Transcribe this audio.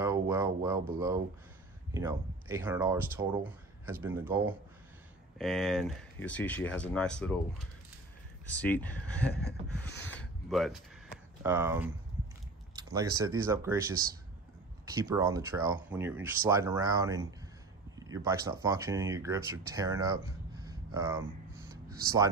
Well below, you know, $800 total has been the goal. And you'll see she has a nice little seat. But like I said, these upgrades just keep her on the trail. When you're sliding around and your bike's not functioning, your grips are tearing up, sliding.